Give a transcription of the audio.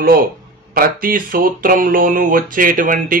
ప్రతి సూత్రంలోనూ వచ్చేటువంటి